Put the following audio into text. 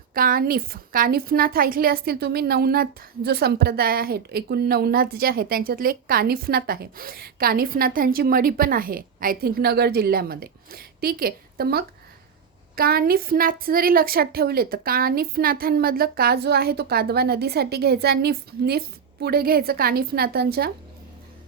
कानिफनाथ ऐकले असतील तुम्ही. नवनाथ जो संप्रदाय आहे, एकूण नवनाथ जे आहे त्यांच्यातले एक कानिफनाथ आहे. कानिफनाथांची मढी पण आहे I think नगर जिल्ह्यामध्ये. ठीक आहे. तर मग कानिफनाथ जरी लक्षात ठेवले तर कानिफनाथांमधलं का जो आहे तो कादवा नदीसाठी घ्यायचा, निफ निफ पुढे घ्यायचं कानिफनाथांच्या.